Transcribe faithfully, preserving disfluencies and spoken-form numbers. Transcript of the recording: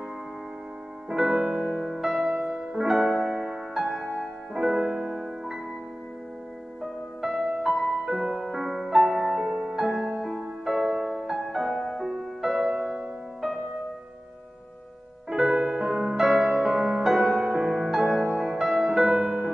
(no speech)